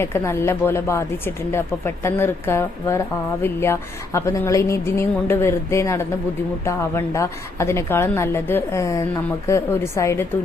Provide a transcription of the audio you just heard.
ഒക്കെ നല്ല പോലെ ബാധിച്ചിട്ടുണ്ട്. അപ്പോൾ പെട്ടെന്ന് റിക്കവർ ആവില്ല. അപ്പോൾ നിങ്ങൾ ഇനി ഇതിനെയും കൊണ്ട് വെറുതെ നടന്ന് ബുദ്ധിമുട്ടാവണ്ട. അതിനേക്കാളും നല്ലത് നമുക്ക് ഒരു സൈഡ്.